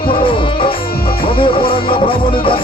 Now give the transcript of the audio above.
హృదయపూర్వకంగా ప్రభుని.